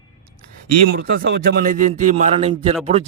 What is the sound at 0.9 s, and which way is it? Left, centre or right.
A man's voice, right.